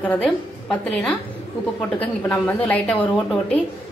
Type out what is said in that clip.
பத்தலைனா உப்பு போட்டுக்கோங்க. இப்போ நம்ம வந்து லைட்டாக ஒரு ஓட்டு ஓட்டி.